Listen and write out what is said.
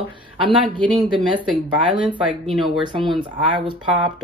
I'm not getting domestic violence, like, you know, where someone's eye was popped.